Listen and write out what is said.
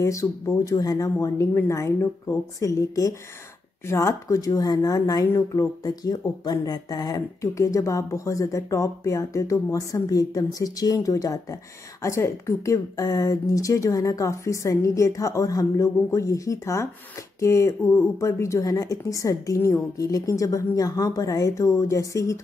सुबह जो है ना मॉर्निंग में 9 o'clock से लेके रात को जो है ना 9 o'clock तक ये ओपन रहता है, क्योंकि जब आप बहुत ज़्यादा टॉप पे आते हो तो मौसम भी एकदम से चेंज हो जाता है। अच्छा, क्योंकि नीचे जो है ना काफ़ी सनी डे था और हम लोगों को यही था कि ऊपर भी जो है ना इतनी सर्दी नहीं होगी, लेकिन जब हम यहाँ पर आए तो जैसे ही।